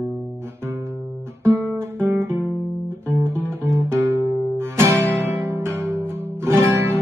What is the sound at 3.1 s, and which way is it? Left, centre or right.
Music, right.